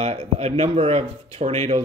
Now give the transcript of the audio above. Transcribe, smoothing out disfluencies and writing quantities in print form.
A number of tornadoes.